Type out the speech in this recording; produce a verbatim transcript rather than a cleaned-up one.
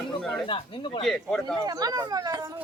நின்னு.